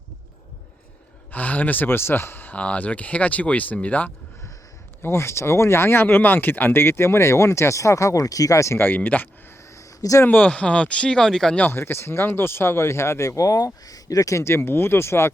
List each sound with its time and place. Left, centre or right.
1.3 s speech: left
5.0 s speech: left
8.8 s speech: left
9.7 s a sound: left
10.2 s speech: left; by 11.5 s centre
11.7 s speech: left